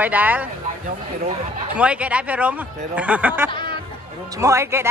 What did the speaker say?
អីដែរ ខ្ញុំភិរម ឈ្មោះអីគេដែរភិរម? ភិរម។ ឈ្មោះអីគេ?